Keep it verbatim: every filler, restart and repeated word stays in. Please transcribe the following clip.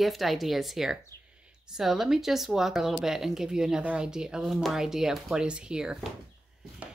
Gift ideas here. So let me just walk a little bit and give you another idea, a little more idea of what is here.